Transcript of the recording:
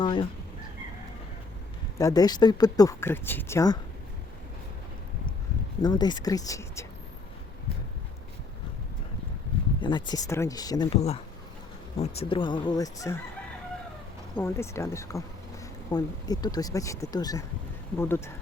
Та де ж той петух кричить, а? Ну, десь кричить. Я на цій стороні ще не була. О, це друга вулиця. О, десь рядышком. О, і тут ось, бачите, теж будуть.